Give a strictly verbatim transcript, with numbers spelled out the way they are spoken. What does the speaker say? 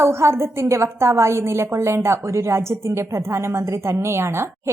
സൗഹാർദ്ദത്തിന്റെ വക്താവായി നിലകൊള്ളേണ്ട ഒരു രാജ്യത്തിന്റെ പ്രധാനമന്ത്രി തന്നെയാണ്.